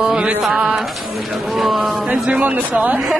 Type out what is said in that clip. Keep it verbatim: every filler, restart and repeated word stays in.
The sauce. Cool. I zoom on the sauce.